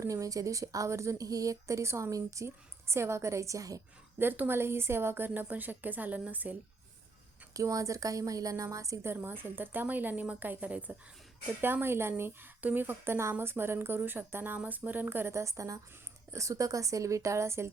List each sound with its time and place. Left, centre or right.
0.0 s a woman's voice: right
4.2 s speech: right
7.5 s a woman's voice: right
9.0 s speech: right
11.6 s a woman's voice: right